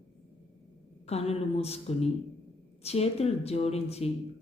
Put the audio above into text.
కనులు మూసుకుని చేతులు జోడించి.